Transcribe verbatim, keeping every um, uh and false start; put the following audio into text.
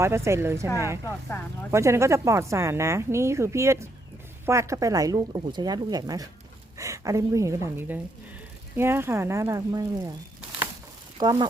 อยเปอร์เซ็นต์เลยใช่ไหม ค่ะปลอดสารร้อย เพราะฉะนั้นก็จะปลอดสารนะ นี่คือพี่ ฟาดเข้าไปหลายลูก โอ้โหชายาลูกใหญ่มาก อะไรไม่เคยเห็นขนาดนี้เลย เนี่ยค่ะ น่ารักมากเลยอ่ะ ก็มา